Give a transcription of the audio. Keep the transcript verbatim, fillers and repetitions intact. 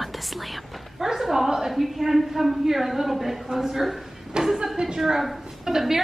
This lamp. First of all, if you can come here a little bit closer, this is a picture of the very